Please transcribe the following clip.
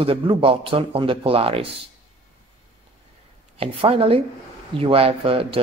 To the blue button on the Polaris. And finally, you have the